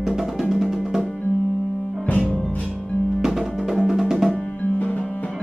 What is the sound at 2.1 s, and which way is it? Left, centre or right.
Music, left.